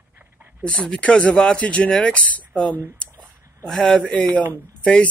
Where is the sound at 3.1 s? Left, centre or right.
Right.